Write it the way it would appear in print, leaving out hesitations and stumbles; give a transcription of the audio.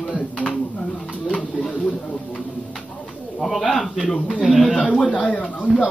Ọmọ ga am telo. Iweda ya na ihe.